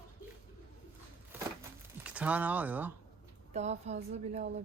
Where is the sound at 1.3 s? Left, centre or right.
Centre.